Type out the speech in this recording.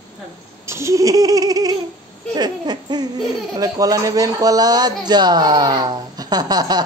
বলে কলা নেবেন, কলা যা।